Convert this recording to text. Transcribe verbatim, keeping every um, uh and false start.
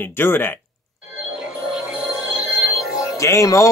Do that. Game over.